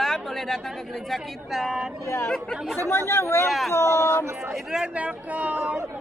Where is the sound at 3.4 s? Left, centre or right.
Centre.